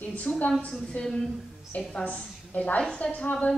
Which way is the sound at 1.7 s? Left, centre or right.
Left.